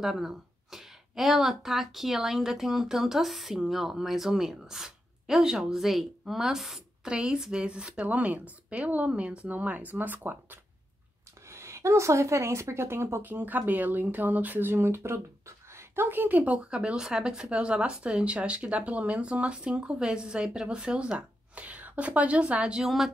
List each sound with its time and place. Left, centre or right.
0.0 s speech: centre; by 10.6 s right
11.4 s a woman's voice: right; by 23.1 s centre